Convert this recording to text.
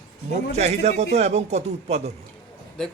মোট চাহিদা কত এবং কত উৎপাদন?